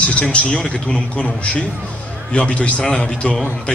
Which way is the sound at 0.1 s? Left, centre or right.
Left.